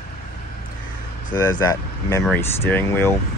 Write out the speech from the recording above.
So there's that memory steering wheel.